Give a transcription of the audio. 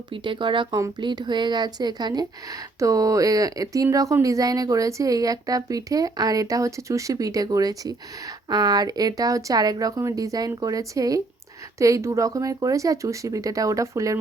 পিঠে করা কমপ্লিট হয়ে গেছে এখানে। তো তিন রকম ডিজাইনে করেছি, এই একটা পিঠে, আর এটা হচ্ছে চুষি পিঠে করেছি, আর এটা হচ্ছে আরেক রকমের ডিজাইন করেছে। এই তো এই দু রকমের করেছি। আর চুষি পিঠেটা ওটা ফুলের।